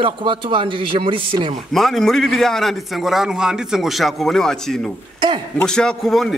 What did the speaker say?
Kuba tubanjirije muri sinema. Man, muri Bibiliya haranditse ngo ahantu handitse ngo shaka ubone wa kintu. Ngo shaka ubone.